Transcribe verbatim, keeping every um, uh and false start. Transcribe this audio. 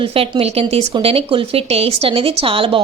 Full fat మిల్క్ని తీసుకుంటేనే kulfi taste అనేది చాలా బాగుంటుంది.